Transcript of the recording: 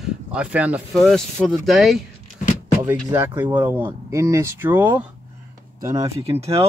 I found the first for the day of exactly what I want. In this drawer, don't know if you can tell.